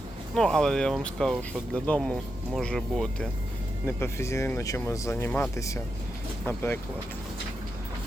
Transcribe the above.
Ну, але я вам скажу, що для дому може бути непрофесійно чимось займатися, наприклад.